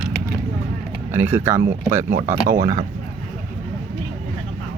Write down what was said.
อันนี้คือการเปิดโหมด auto นะครับ